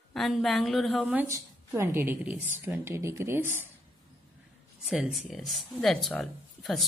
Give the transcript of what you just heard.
And Bangalore how much? 20 degrees. 20 degrees Celsius. That's all. First.